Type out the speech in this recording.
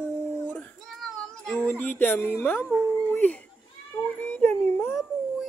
¿Dónde está mi mamuy? ¿Dónde está mi mamuy?